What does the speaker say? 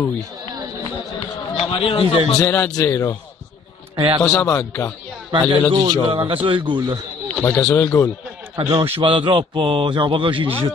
Lui. 0-0. Cosa manca a livello di gioco? Manca solo il gol. Manca solo il gol. Abbiamo scivolato troppo, siamo poco cinici.